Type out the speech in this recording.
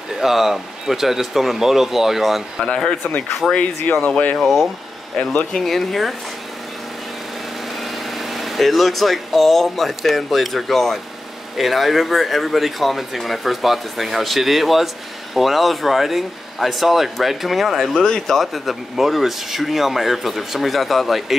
Which I just filmed a motovlog on. And I heard something crazy on the way home, and looking in here, it looks like all my fan blades are gone. And I remember everybody commenting when I first bought this thing how shitty it was. But when I was riding, I saw like red coming out. I literally thought that the motor was shooting out my air filter. For some reason, I thought like